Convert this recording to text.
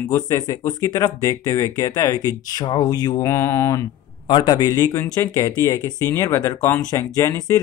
गुस्से से उसकी तरफ देखते हुए कहता है कि जाओ युआन। और तभी ली क्विंगचेन कहती है कि सीनियर ब्रदर कॉन्ग शेंग जेनिसी।